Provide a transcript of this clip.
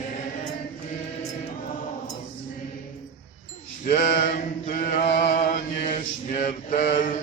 Święty, a nieśmiertelny.